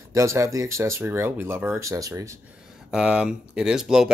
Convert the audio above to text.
Does have the accessory rail. We love our accessories. It is blowback.